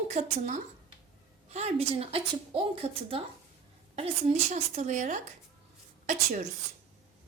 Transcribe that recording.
Katına her birini açıp 10 katı da arasını nişastalayarak açıyoruz.